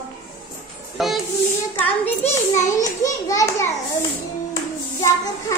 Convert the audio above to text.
के लिए काम दी थी, नहीं लिखी, घर जाकर।